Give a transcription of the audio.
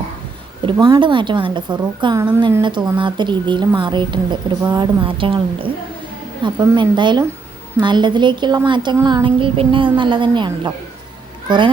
ഒരുപാട് മാറ്റം വന്നിട്ടുണ്ട്. ഫറൂഖാണെന്ന് തന്നെ തോന്നാത്ത രീതിയിൽ മാറിയിട്ടുണ്ട്. ഒരുപാട് മാറ്റങ്ങളുണ്ട്. അപ്പം എന്തായാലും നല്ലതിലേക്കുള്ള മാറ്റങ്ങളാണെങ്കിൽ പിന്നെ അത് നല്ലത് തന്നെയാണല്ലോ. കുറേ.